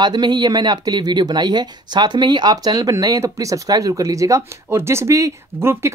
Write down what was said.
बाद में ही ये मैंने आपके लिए वीडियो बनाई है। साथ में ही आप चैनल पर नए हैं तो प्लीज सब्सक्राइब जरूर कर लीजिएगा और जिस भी ग्रुप की।